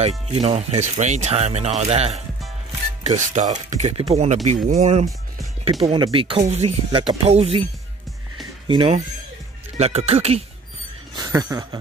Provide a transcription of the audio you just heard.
Like, you know, it's rain time and all that good stuff. Because people want to be warm. People want to be cozy, like a posy, you know, like a cookie.